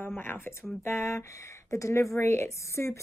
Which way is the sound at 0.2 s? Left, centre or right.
Left.